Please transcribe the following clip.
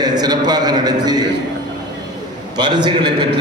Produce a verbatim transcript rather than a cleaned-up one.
சிறப்பாக நடத்தி பரிசுகளை பெற்று.